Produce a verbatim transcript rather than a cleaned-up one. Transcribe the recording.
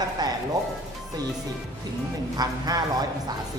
ตั้งแต่ลบ สี่สิบ ถึง พันห้าร้อย องศา C.